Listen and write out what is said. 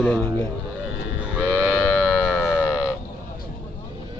ले लेंगे।